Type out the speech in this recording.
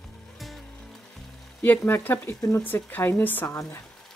Wie ihr gemerkt habt, ich benutze keine Sahne.